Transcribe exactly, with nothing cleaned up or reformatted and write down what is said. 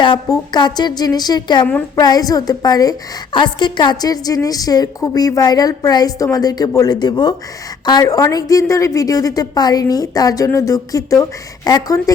আপু, কাচের জিনিসের কেমন প্রাইস হতে পারে? আজকে কাচের জিনিসের খুবই ভাইরাল প্রাইস তোমাদেরকে বলে দেব। আর অনেক দিন ধরে ভিডিও দিতে পারিনি, তার জন্য দুঃখিত। এখন।